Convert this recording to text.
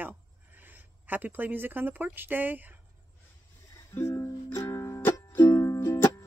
Happy Play Music on the Porch Day.